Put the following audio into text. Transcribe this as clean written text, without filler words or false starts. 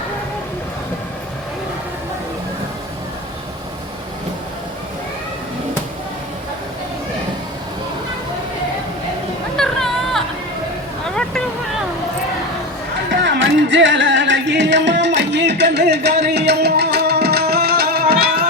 மஞ்சள் அழகியம்மா, மைய கண்ணு காரியம்மா.